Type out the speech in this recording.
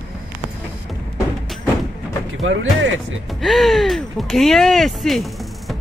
Que barulho é esse? O quem é esse?